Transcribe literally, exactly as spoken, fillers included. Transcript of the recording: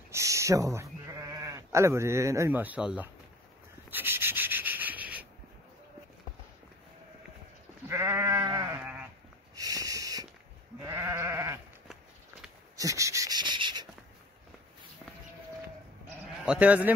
شو بابا. الا برین ای ماشاءالله. آته.